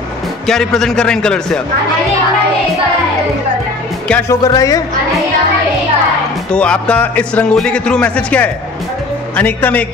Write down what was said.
क्या रिप्रेजेंट कर रहे हैं इन कलर से आप? क्या शो कर रहा है ये? तो आपका इस रंगोली के थ्रू मैसेज क्या है? अनेकता में।